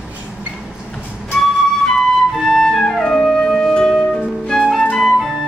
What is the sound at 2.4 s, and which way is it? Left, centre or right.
Flute, centre.